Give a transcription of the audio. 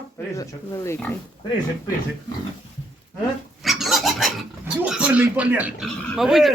Рижичок. Великий. Рижик, пижик. А? Ёперний балет! Мабуть,